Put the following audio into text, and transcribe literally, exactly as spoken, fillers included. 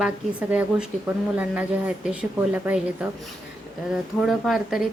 बाकी सगळ्या गोष्टी पण मुलांना जे आहेत ते शिकवल्या पाहिजेत. तर थोडंफार तरी.